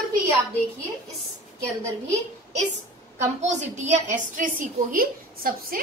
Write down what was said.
भी आप देखिए, इसके अंदर भी इस कंपोजिटी या एस्ट्रेसी को ही सबसे